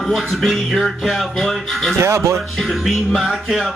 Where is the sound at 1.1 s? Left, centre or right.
Centre.